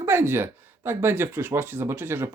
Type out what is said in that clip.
Będzie. Tak będzie w przyszłości. Zobaczycie, że